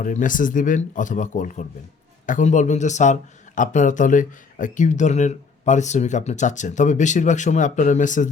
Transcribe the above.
Message দিবেন অথবা call করবেন। এখন বলবেন যে স্যার আপনারা তাহলে কী ধরনের পারিশ্রমিক আপনি চাচ্ছেন? তবে বেশিরভাগ সময় আপনারা মেসেজ।